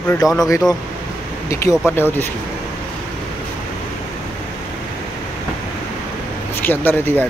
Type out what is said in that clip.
पूरी डाउन हो गई तो डिक्की ओपन नहीं होती इसकी, इसके अंदर रहती बैटरी।